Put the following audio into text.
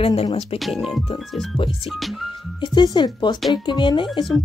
Grendel más pequeño, entonces pues sí. Este es el póster que viene, es un